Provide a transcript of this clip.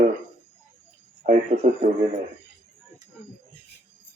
आहे तसंच ठेवलेलं आहे.